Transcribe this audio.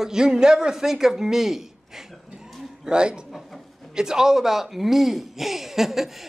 You never think of me, right? It's all about me.